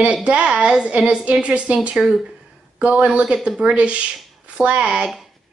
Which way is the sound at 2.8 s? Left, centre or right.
Right.